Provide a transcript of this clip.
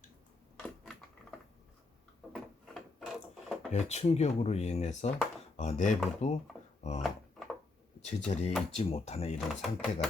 충격으로 인해서 내부도 제자리에 있지 못하는 이런 상태가.